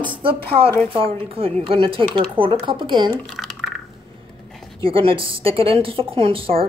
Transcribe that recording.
Once the powder is already cooked, you're going to take your quarter cup again. You're going to stick it into the cornstarch.